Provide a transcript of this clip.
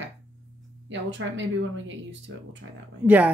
Yeah, we'll try it. Maybe when we get used to it, we'll try that way. Yeah.